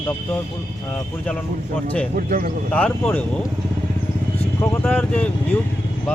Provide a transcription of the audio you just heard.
দপ্তর পরিচালনা করছেন, তারপরেও শিক্ষকতার যে নিয়োগ বা